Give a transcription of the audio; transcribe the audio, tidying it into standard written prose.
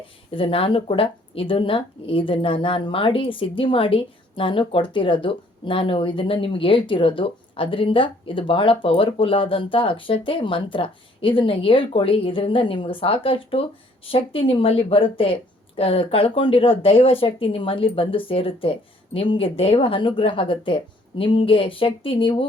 ಇದು ನಾನು ಕೂಡ ಇದನ್ನು ನಾನು ಮಾಡಿ ಸಿದ್ಧಿ ಮಾಡಿ ನಾನು ಕೊಡ್ತಿರೋದು, ನಾನು ಇದನ್ನು ನಿಮ್ಗೆ ಹೇಳ್ತಿರೋದು. ಅದರಿಂದ ಇದು ಬಹಳ ಪವರ್ಫುಲ್ ಆದಂಥ ಅಕ್ಷತೆ ಮಂತ್ರ. ಇದನ್ನು ಹೇಳ್ಕೊಳ್ಳಿ. ಇದರಿಂದ ನಿಮ್ಗೆ ಸಾಕಷ್ಟು ಶಕ್ತಿ ನಿಮ್ಮಲ್ಲಿ ಬರುತ್ತೆ. ಕಳ್ಕೊಂಡಿರೋ ದೈವ ಶಕ್ತಿ ನಿಮ್ಮಲ್ಲಿ ಬಂದು ಸೇರುತ್ತೆ. ನಿಮಗೆ ದೈವ ಅನುಗ್ರಹ ಆಗುತ್ತೆ. ನಿಮಗೆ ಶಕ್ತಿ ನೀವು.